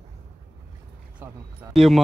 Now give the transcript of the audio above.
صافي نقطع. اليوم.